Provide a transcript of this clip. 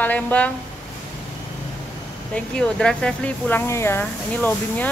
Palembang. Thank you, drive safely pulangnya ya. Ini lobbynya.